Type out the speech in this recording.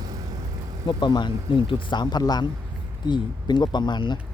งบประมาณ 1.3 พันล้านที่เป็นงบประมาณนะ